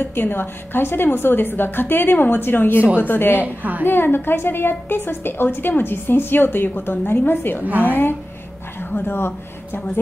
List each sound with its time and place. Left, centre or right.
0.0 s a woman's voice: left
3.4 s a woman's voice: right
3.8 s a woman's voice: left
7.6 s a woman's voice: right
7.9 s a woman's voice: left